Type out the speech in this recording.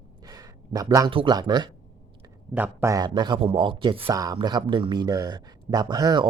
ดับล่างทุกหลักนะ ดับ 8 นะครับผมออก 73 นะครับ 1 มีนา ดับ 5